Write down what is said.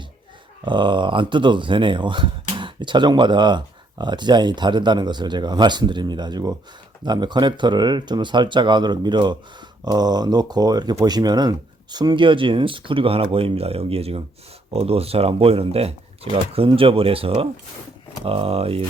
안 뜯어도 되네요. 차종마다 디자인이 다르다는 것을 제가 말씀드립니다. 그리고 그 다음에 커넥터를 좀 살짝 안으로 밀어 놓고 이렇게 보시면은 숨겨진 스크류가 하나 보입니다. 여기에 지금 어두워서 잘 안 보이는데 제가 근접을 해서 이